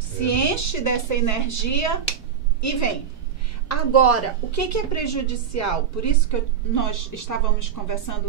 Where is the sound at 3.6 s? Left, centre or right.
Left.